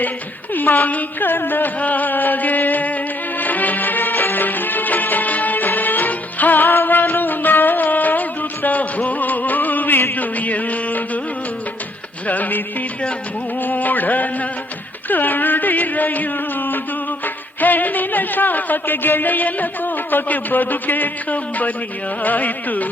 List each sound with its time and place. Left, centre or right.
0.5 s music: left
12.3 s music: left
22.2 s carnatic music: left